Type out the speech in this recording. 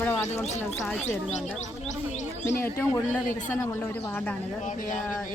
നമ്മുടെ ward councillor സാധിച്ചു തരുന്നുണ്ട്. പിന്നെ ഏറ്റവും കൂടുതൽ വികസനമുള്ള ഒരു വാർഡാണിത്.